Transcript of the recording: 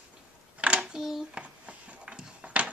Pretty.